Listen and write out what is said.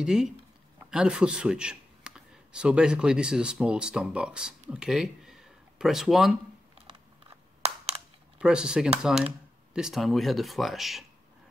And a foot switch. So basically this is a small stompbox. Okay, press one, press a second time. This time we had a flash.